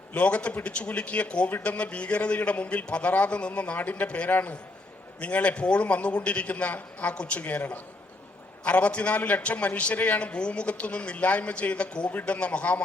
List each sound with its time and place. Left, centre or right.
0.1 s a man's voice: left